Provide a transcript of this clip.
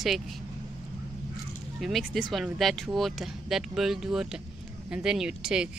Take. You mix this one with that water, that boiled water, and then you take.